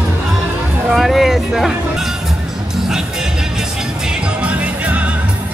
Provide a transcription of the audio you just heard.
No haré eso.